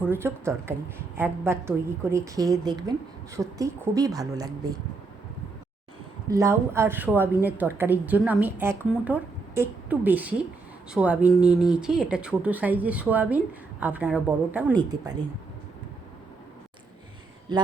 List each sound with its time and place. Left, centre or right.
0.0 s a woman's voice: centre
6.2 s a woman's voice: centre
17.5 s speech: centre